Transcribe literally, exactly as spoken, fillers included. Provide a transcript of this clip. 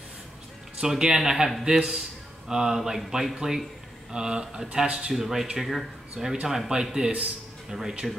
So again, I have this uh, like bite plate uh, attached to the right trigger. So every time I bite this, the right trigger.